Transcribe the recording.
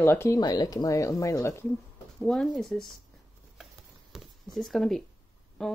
Lucky one? Is this gonna be?